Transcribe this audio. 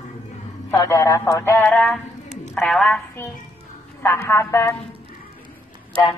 Saudara-saudara, relasi, sahabat, dan